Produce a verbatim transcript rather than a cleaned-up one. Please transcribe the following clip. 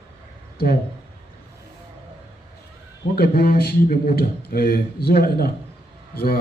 To, kun ka biyo shi mai mota? Eh. Zuwa ina? Zuwa.